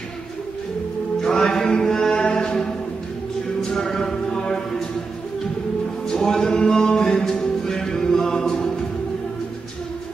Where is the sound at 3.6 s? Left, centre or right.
Centre.